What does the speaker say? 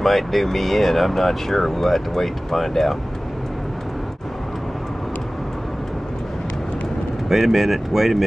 Might do me in. I'm not sure. We'll have to wait to find out. Wait a minute, wait a minute.